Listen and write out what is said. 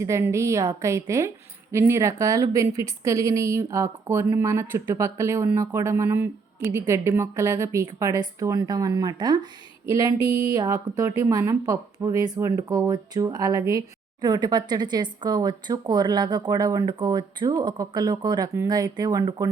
మంచిదండి ఈ ఆకు అయితే. ఇన్ని రకాల బెనిఫిట్స్ కలిగిన ఈ ఆకుకూరని మన చుట్టుపక్కలే ఉన్నా కూడా మనం ఇది గడ్డి మొక్కలాగా పీకి పడేస్తూ ఉంటాం అన్నమాట. ఇలాంటి ఆకుతోటి మనం పప్పు వేసి వండుకోవచ్చు, అలాగే రోటి పచ్చడి చేసుకోవచ్చు, కూరలాగా కూడా వండుకోవచ్చు. ఒక్కొక్కరు ఒక్కొక్క రకంగా అయితే వండుకుంటారు.